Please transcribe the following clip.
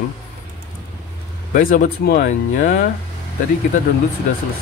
Baik sahabat semuanya, tadi kita download sudah selesai.